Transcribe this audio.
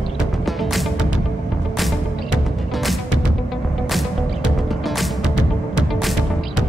(no speech)